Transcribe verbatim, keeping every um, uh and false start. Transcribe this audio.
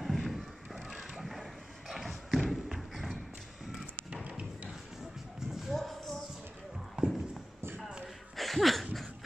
What sauce would you like? Oh.